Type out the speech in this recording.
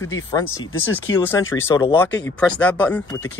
To the front seat. This is keyless entry, so to lock it, you press that button with the key.